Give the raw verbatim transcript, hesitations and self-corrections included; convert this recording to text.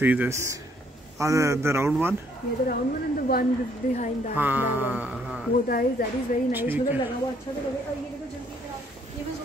See this. Uh, the, the round one? Yeah, the round one and the one behind that. हाँ, हाँ. वो that is that is very nice. मतलब लगा हुआ अच्छा तो लगा। और ये देखो जल्दी। ये।